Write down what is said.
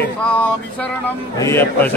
స్వామి శరణం. అయ్యప్ప.